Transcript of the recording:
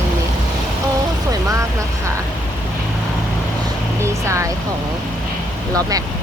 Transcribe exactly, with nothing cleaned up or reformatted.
ตรงนี้ โอ้ สวยมากนะคะ ดีไซน์ของ ล้อแม็ก